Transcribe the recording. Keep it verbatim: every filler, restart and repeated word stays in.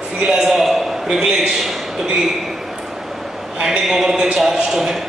Feel as a privilege to be handing over the charge to him.